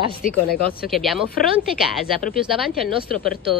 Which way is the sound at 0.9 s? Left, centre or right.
Centre.